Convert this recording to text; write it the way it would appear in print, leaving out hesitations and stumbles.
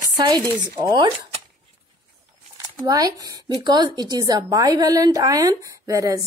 Oxide is odd. Why? Because it is a bivalent ion, whereas